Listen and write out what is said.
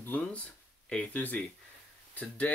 Bloons A through Z. Today